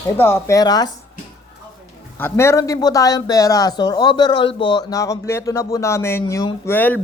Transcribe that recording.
Ito, peras. At meron din po tayong pera. So overall po, nakakompleto na po namin yung 12.